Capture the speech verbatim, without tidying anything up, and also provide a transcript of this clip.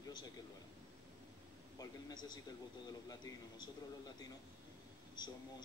Yo sé que él lo hará. Porque él necesita el voto de los latinos. Nosotros los latinos somos.